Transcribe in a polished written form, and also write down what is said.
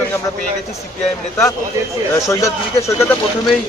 আমরা পেয়ে গেছি সিপিআইএম নেতা সৈকত গিরিকে। সৈকতদা, প্রথমেই